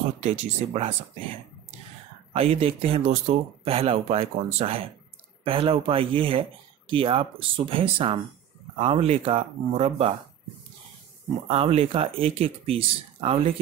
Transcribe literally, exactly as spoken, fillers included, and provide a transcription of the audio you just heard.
बहुत तेज़ी से बढ़ा सकते हैं। आइए देखते हैं दोस्तों, पहला उपाय कौन सा है। पहला उपाय ये है कि आप सुबह शाम आंवले का मुरब्बा, आंवले का एक एक पीस, आंवले के।